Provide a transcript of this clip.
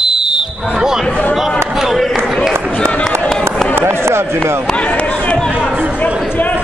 One. Nice job, Jamel.